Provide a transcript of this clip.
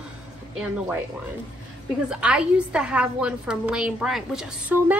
And the white one. Because I used to have one from Lane Bryant, which I'm so mad.